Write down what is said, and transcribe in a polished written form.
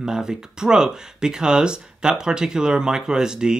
Mavic Pro, because that particular micro SD